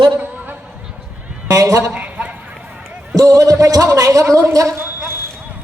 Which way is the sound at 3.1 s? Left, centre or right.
Right.